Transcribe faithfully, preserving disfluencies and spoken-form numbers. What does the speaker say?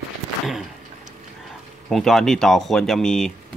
วงจรที่ต่อควรจะมี